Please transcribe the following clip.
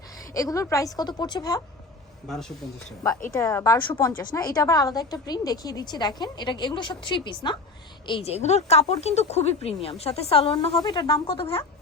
এগুলোর প্রাইস কত পড়ছে ভাইয়া? 1250 টাকা। বা এটা 1250 না? এটা আবার আলাদা একটা প্রিন্ট দেখিয়ে দিচ্ছি, দেখেন। এটা এগুলো সব থ্রি পিস না? এই যে এগুলোর কাপড় কিন্তু খুবই প্রিমিয়াম, সাথে সালোয়ার হবে। এটার দাম কত ভাইয়া?